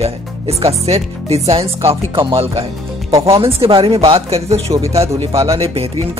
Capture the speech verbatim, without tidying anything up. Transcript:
है। इसका set design काफी कमाल का है। परफॉर्मेंस के बारे में बात करें तो शोभिता धुलीपाला ने बेहतरीन।